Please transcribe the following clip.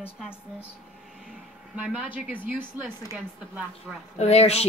Past this. My magic is useless against the Black Breath. There she